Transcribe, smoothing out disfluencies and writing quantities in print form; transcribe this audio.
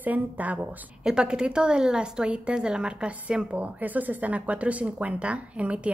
Centavos. El paquetito de las toallitas de la marca Simple, esos están a $4.50 en mi tienda.